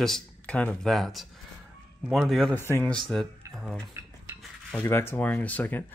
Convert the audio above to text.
Just kind of that. One of the other things that, I'll get back to the wiring in a second.